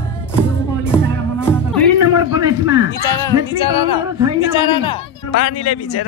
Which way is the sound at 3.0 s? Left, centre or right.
Centre.